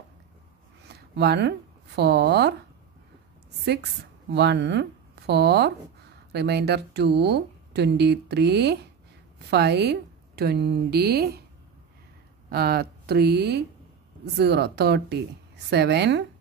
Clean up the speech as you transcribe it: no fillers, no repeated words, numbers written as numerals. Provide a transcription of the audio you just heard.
1 4 6 1 4, remainder 2 23 5 20 3 0 30 7.